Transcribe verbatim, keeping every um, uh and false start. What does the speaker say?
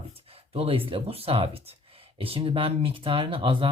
Dolayısıyla bu sabit. E şimdi ben miktarını azalt.